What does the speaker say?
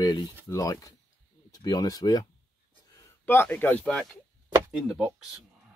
Really like, to be honest with you. But it goes back in the box.